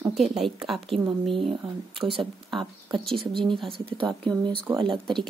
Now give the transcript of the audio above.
Okay, like आपकी mummy कोई सब आप कच्ची सब्जी नहीं खा सकते तो आपकी मम्मी उसको अलग तरीके।